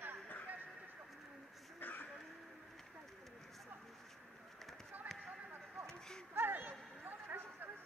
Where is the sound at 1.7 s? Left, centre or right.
Left.